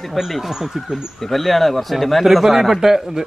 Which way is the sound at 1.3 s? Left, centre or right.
Centre.